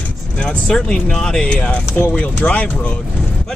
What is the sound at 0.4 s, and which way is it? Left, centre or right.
Speech, left.